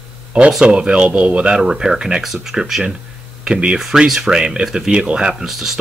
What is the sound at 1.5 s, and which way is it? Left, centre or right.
Speech, centre.